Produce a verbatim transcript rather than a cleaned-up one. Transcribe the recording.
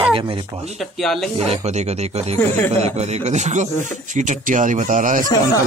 आ गया मेरे पास। टट्टी आ लगी। ये देखो देखो देखो देखो देखो देखो देखो देखो, इसकी टट्टी आ रही बता रहा है इसका अंकल।